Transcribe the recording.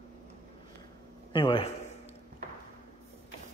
Anyway.